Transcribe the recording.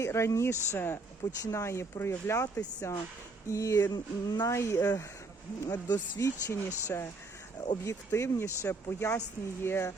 Раніше починає проявлятися і найдосвідченіше, об'єктивніше пояснює.